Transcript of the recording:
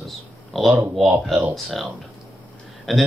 A lot of wah pedal sound. And then